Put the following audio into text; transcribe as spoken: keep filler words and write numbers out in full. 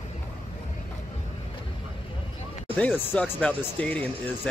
The thing that sucks about this stadium is that